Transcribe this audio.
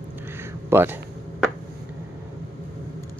But